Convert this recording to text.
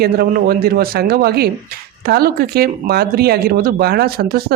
ಕೇಂದ್ರವನ್ನು ಹೊಂದಿರುವ ಸಂಘವಾಗಿ ತಾಲೂಕಿಗೆ ಮಾದರಿಯಾಗಿರುವುದು ಬಹಳ ಸಂತಸದ.